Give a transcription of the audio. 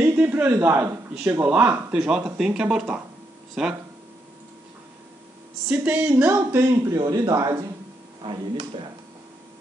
Tem prioridade e chegou lá, TJ tem que abortar, certo? Se TI não tem prioridade, aí ele espera.